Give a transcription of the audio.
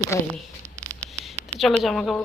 শুকায়নি। তো চলো জামা কাপড়।